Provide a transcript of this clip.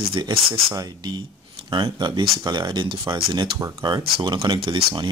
Is the SSID, right? That basically identifies the network, all right? So we're going to connect to this one.